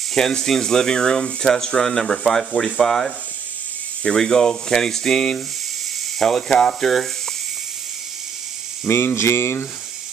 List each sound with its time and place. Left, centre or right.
0.1 s speech: centre
8.8 s speech: left